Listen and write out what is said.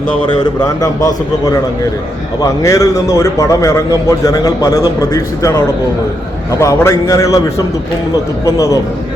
എന്താ പറയുക, ഒരു ബ്രാൻഡ് അംബാസഡർ പോലെയാണ് അങ്ങേര്. അപ്പോൾ അങ്ങേരിൽ നിന്ന് ഒരു പടം ഇറങ്ങുമ്പോൾ ജനങ്ങൾ പലതും പ്രതീക്ഷിച്ചാണ് അവിടെ പോകുന്നത്. അപ്പോൾ അവിടെ ഇങ്ങനെയുള്ള വിഷം തുപ്പുന്നതും.